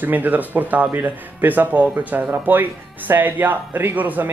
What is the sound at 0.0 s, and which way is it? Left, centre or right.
Speech, right.